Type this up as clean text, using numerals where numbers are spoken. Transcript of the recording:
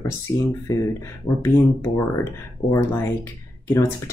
or seeing food or being bored or like, you know, it's a